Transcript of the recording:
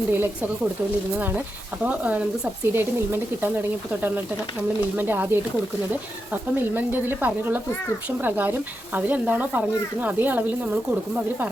Deluxe ഒക്കെ കൊടുത്തുകൊണ്ടിരുന്നതാണ്. അപ്പോൾ നമുക്ക് സബ്സിഡി ആയിട്ട് മിൽമന്റെ കിട്ടാൻ തുടങ്ങിയപ്പോൾ തൊട്ടാണ് നമ്മൾ മിൽമന്റെ ആദ്യമായിട്ട് കൊടുക്കുന്നത്. അപ്പോൾ മിൽമന്റെ ഇതിൽ പറഞ്ഞിട്ടുള്ള പ്രിസ്ക്രിപ്ഷൻ പ്രകാരം അവരെന്താണോ പറഞ്ഞിരിക്കുന്നത് അതേ അളവിൽ നമ്മൾ കൊടുക്കുമ്പോൾ അവർ